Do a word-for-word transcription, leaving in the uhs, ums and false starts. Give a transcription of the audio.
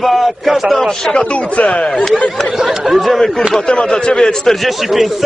Kasztan w szkatułce. Jedziemy, kurwa, temat dla ciebie czterdzieści pięć.